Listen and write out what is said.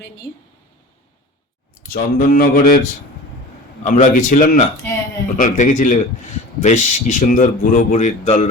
নিয়ে। চন্দননগরের আমরা গেছিলাম না, হ্যাঁ। দেখেছিলে বেশ কি সুন্দর বুড়ো বুড়ির দল।